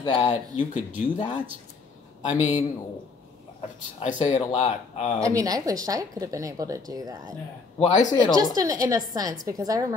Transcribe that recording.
That you could do that. I mean, I say it a lot. I mean, I wish I could have been able to do that. Yeah. Well, I say it a lot. Just in a sense, because I remember.